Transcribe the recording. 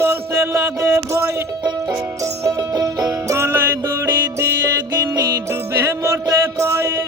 বলতে লাগে ভয়, গলায় দড়ি দিয়ে গিন্নি ডুবে মরতে কয়।